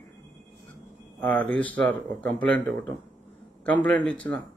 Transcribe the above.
ఆ రిజిస్ట్రార్ ఒక కంప్లైంట్ ఇవ్వటం, కంప్లైంట్ ఇచ్చిన.